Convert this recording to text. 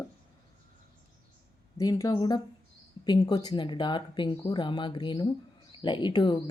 దీంట్లో కూడా పింక్ వచ్చిందండి, dark pink, Rama green, light.